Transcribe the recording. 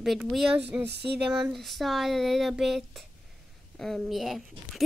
Bit wheels, you can see them on the side a little bit. Yeah.